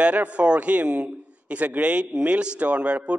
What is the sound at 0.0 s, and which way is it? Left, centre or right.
A man's voice, right.